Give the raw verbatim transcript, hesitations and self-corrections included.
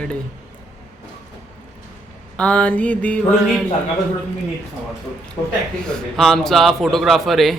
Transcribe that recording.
आली थोडं नीट दिवाळी. सांगा, थोडं तुम्ही नीट सांगा, फक्त ॲक्टिंग करते. हा आमचा फोटोग्राफर आहे.